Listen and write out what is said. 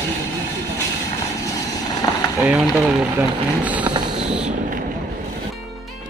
ఏమంటారో చూద్దాం ఫ్రెండ్స్.